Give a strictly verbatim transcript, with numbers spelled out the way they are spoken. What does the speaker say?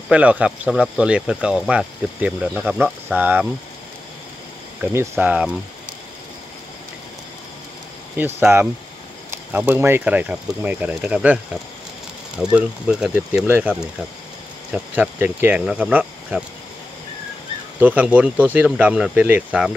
ไปแล้วครับสำหรับตัวเลขเพิ่นก็ออกมาเต็มๆแล้วนะครับเนาะสาม ก็มีสาม มีสาม เอาเบิ้งไม้ก็ได้ครับเบิ้งไม้ก็ได้นะครับเด้อครับ เอาเบิ้งเบิ้งกันเต็มๆเลยครับนี่ครับ ชัดๆแจ้งๆนะครับเนาะครับ ตัวข้างบนตัวสีดำๆนั่นเป็นเลขสาม